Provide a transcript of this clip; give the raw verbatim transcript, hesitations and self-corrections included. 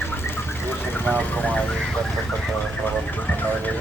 ഈ സിനിമയുമായി ബന്ധപ്പെട്ട് പ്രവർത്തിക്കുന്നവരെയും.